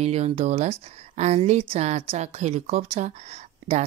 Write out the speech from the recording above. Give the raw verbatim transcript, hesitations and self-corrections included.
Million dollars and later attack helicopter that.